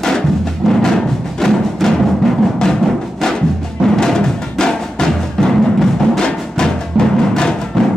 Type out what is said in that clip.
(no speech)